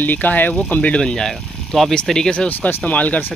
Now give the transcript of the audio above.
है वो कंप्लीट बन जाएगा। तो आप इस तरीके से उसका इस्तेमाल कर सकते।